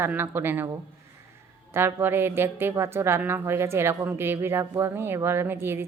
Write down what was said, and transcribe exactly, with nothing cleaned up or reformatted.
রান্না করে নেব। তারপরে দেখতেই পাচ্ছ রান্না হয়ে গেছে, এরকম গ্রেভি রাখবো আমি। এবার আমি দিয়ে দিচ্ছি।